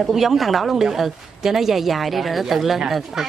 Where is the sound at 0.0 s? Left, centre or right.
Centre.